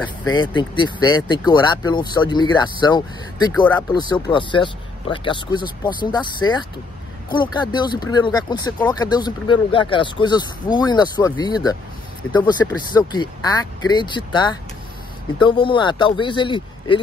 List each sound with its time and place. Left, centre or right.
0.0 s speech: centre